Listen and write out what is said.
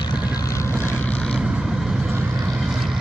(no speech)